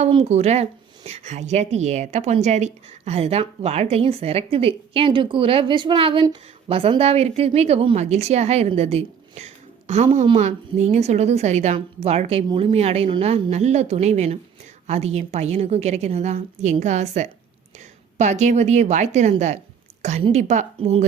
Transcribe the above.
கூற, ஐயாக்கு ஏத்த பொஞ்சாதி, அதுதான் வாழ்க்கையும் சிறக்குது என்று கூற விஸ்வநாதன் வசந்தாவிற்கு மிகவும் மகிழ்ச்சியாக இருந்தது. ஆமாம் ஆமாம், நீங்கள் சொல்கிறதும் சரிதான். வாழ்க்கை முழுமை அடையணும்னா நல்ல துணை வேணும். அது என் பையனுக்கும் கிடைக்கணும் தான் எங்கள் ஆசை. பாக்கியவதியை வாய் திறந்தார். கண்டிப்பாக உங்கள்